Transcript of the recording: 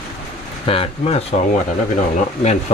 หากมาสองงวดแล้วเนาะพี่น้องเนาะแม่น